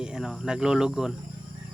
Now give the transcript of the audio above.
Ano, naglulugon.